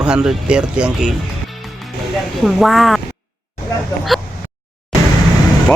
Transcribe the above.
430 ang kilo. Wow.